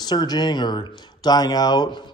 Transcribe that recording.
Surging or dying out.